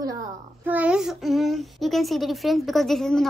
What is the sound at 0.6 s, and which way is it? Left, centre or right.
A child's voice, centre.